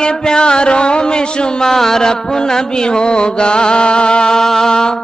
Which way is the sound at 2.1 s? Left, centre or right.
Left.